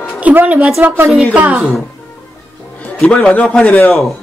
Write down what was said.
이번이 마지막 판이니까. 점수. 이번이 마지막 판이래요.